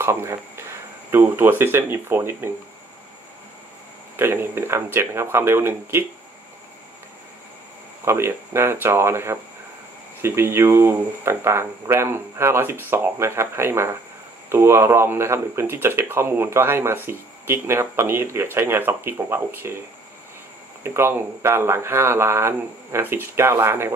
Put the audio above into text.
Com นะครับ ดูตัว System Info นิดนึง ก็อย่างนี้เป็น ARM 7 นะครับ ความเร็ว1กิก ความละเอียดหน้าจอนะครับ CPU ต่างๆ RAM 512 นะครับ ให้มาตัว ROM นะครับ หรือพื้นที่จัดเก็บข้อมูลก็ให้มา4กิกนะครับ ตอนนี้เหลือใช้งาน2กิกผมว่าโอเค กล้องด้านหลัง 5 ล้าน 4.9 ล้านนะครับ